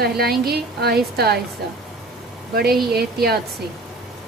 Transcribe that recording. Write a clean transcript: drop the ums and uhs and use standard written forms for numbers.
हिलाएंगे आहिस्ता आहिस्ता, बड़े ही एहतियात से।